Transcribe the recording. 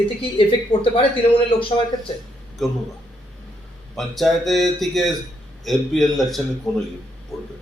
এতে কি এফেক্ট পড়তে পারে তৃণমূলের লোকসভার ক্ষেত্রে? কোনো না, পঞ্চায়েতে থেকে এমপি ইলেকশনে কোনো ইয়ে পড়বে।